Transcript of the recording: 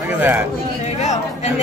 Look at that. There you go. And